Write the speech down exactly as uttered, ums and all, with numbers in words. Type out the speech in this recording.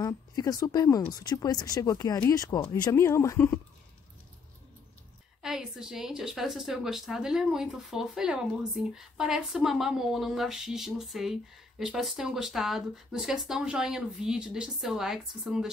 Fica super manso. Tipo esse que chegou aqui, arisco, ó, e já me ama. É isso, gente. Eu espero que vocês tenham gostado. Ele é muito fofo, ele é um amorzinho. Parece uma mamona, um maxixe, não sei. Eu espero que vocês tenham gostado. Não esqueça de dar um joinha no vídeo, deixa seu like se você não deixou.